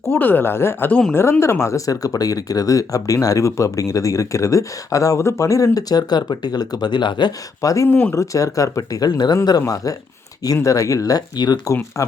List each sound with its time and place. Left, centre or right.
0.1 s speech: left
7.6 s speech: left
7.9 s speech: left
8.1 s speech: left
11.6 s speech: left